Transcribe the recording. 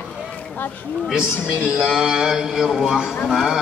بسم الله الرحمن.